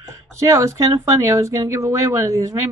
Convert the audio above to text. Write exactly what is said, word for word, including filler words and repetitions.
So yeah, it was kind of funny. I was gonna give away one of these rainbow.